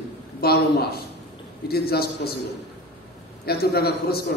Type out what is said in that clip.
12 mass. It is just possible. এত টাকা খরচ করা।